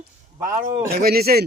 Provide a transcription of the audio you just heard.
12। ভাই নিছেন?